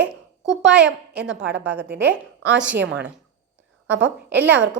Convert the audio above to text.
കുപ്പായം എന്ന പാഠഭാഗത്തിന്റെ ആശയമാണ്. അപ്പം എല്ലാവർക്കും.